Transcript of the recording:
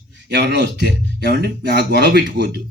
ఎవరైనా వస్తే ఏమండి ఆ గొడవ పెట్టుకోవద్దు.